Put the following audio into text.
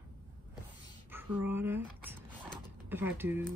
product if I do